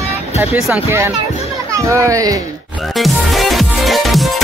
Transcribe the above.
Happy Sangkran. Oi.